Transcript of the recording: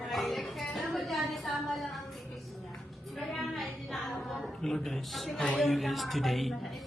Alam mo, Daddy, tama lang ang nipis niya. Hello guys, how are you guys today?